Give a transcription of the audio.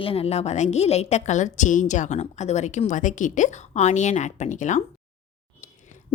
நல்லா வதங்கி லைட்டாக கலர் சேஞ்ச் ஆகணும். அது வரைக்கும் வதக்கிட்டு ஆனியன் ஆட் பண்ணிக்கலாம்.